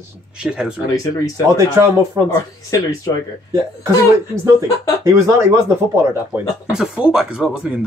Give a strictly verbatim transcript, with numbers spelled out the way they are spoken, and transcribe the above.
Shithousery. And auxiliary Oh, they throw him up front. Or auxiliary striker. Yeah, because he was, he was nothing. He was not. He wasn't a footballer at that point. He was a fullback as well, wasn't he? In